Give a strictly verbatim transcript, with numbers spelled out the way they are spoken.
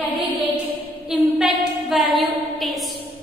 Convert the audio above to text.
Aggregate impact value test.